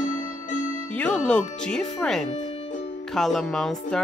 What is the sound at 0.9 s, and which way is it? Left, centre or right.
Speech, centre.